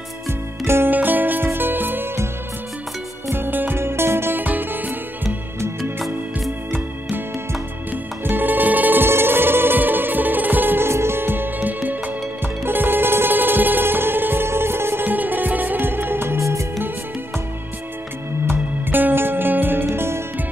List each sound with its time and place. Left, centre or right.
0.3 s music: right
0.8 s music: right
3.3 s music: right
3.8 s music: right
5.8 s music: centre
7.9 s music: right
9.0 s music: right
10.9 s music: right
15.0 s music: right
16.3 s music: right
18.5 s music: right
19.9 s music: right